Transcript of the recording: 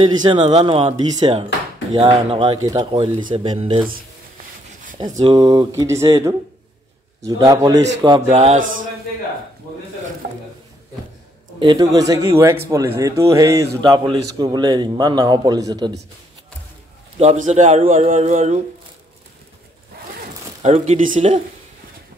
দিছে নাজানো আৰু, দিছে আৰু। ইয়াৰ এনেকুৱা কেইটা কইল দিছে, বেণ্ডেজ এযোৰ, কি দিছে এইটো, জোতা পলিচ কৰা ব্ৰাছ। এইটো কৈছে কি ৱেক্স পলিচ, এইটো সেই জোতা পলিচ কৰিবলৈ ইমান ডাঙৰ পলিচ এটা দিছে। তাৰপিছতে আৰু কি দিছিলে?